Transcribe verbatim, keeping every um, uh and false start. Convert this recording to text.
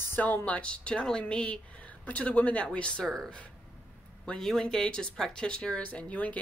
So much to not only me, but to the women that we serve. When you engage as practitioners and you engage